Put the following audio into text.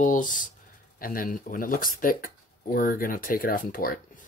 And then when it looks thick, we're going to take it off and pour it.